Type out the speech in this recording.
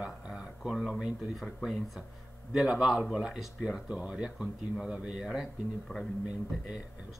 Con l'aumento di frequenza della valvola espiratoria continua ad avere, quindi probabilmente è lo